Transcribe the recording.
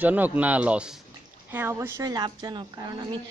জনক না লস? হ্যাঁ, অবশ্যই লাভজনক, কারণ আমি।